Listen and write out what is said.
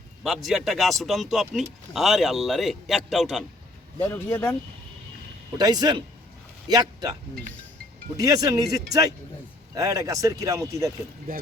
বাপজি একটা গাছ উঠান তো আপনি। আরে আল্লাহ রে, একটা উঠান। দেন, উঠিয়ে দেন। উঠাইছেন? একটা উঠিয়েছেন নিজ ইচ্ছায়। হ্যাঁ, এটা গাছের কিরামতি দেখেন।